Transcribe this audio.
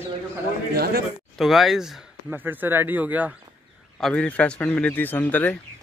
तो गाइज मैं फिर से रेडी हो गया। अभी रिफ्रेशमेंट मिली थी संतरे।